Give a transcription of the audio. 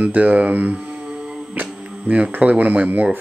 And you know, probably one of my more